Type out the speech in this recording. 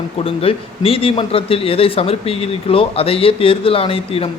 கொடுங்கள். நீதிமன்றத்தில் எதை சமர்ப்பிக்கிறீர்களோ அதையே தேர்தல் ஆணையத்திடம்.